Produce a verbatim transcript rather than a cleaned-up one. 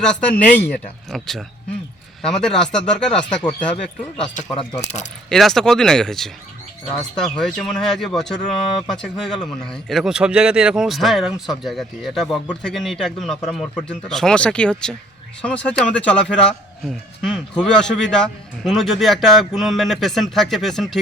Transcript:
রাস্তা নেই এটা। আচ্ছা। হুম, তা আমাদের রাস্তার দরকার, রাস্তা করতে হবে, একটু রাস্তা করার দরকার। এই রাস্তা কতদিন আগে হয়েছে? রাস্তা হয়েছে মনে হয় আজকে বছর আহ, পাঁচেক হয়ে গেল মনে হয়। এরকম সব জায়গাতে এরকম অবস্থা? হ্যাঁ, এরকম সব জায়গাতেই। এটা বকবর থেকে নিয়ে এটা একদম নপাড়া মোড় পর্যন্ত রাস্তা। সমস্যা কি হচ্ছে? সমস্যা হচ্ছে আমাদের চলাফেরা, হুম। হুম, খুবই অসুবিধা। কোনো যদি একটা কোনো মানে পেশেন্ট থাকছে, পেশেন্ট ঠিক।